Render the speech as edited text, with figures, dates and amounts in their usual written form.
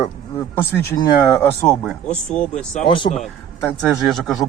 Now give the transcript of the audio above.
Посвідчення особи. Особи, саме Особи. так. Так це ж я ж кажу.